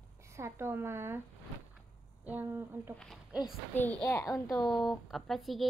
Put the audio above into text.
Satu mah yang untuk SD ya, untuk apa sih?